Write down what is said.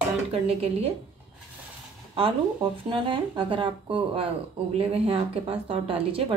Bind करने के लिए। आलू ऑप्शनल है, अगर आपको उबले हुए हैं आपके पास तो आप डाल लीजिए।